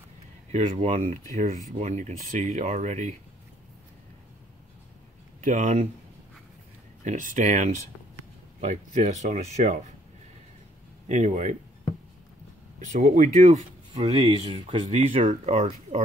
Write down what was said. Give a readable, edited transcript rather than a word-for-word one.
Here's one you can see already done, and it stands like this on a shelf. Anyway, so what we do for these is, because these are